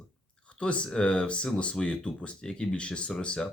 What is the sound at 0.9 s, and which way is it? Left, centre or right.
Speech, left.